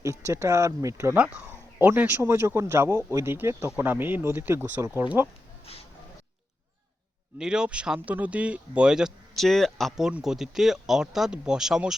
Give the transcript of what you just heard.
ইচ্ছেটা আর মিটলো না। অনেক সময় যখন যাব ওইদিকে তখন আমি নদীতে গোসল করব। নীরব শান্ত নদী বয়ে যাচ্ছে আপন গতিতে, অর্থাৎ বর্ষা।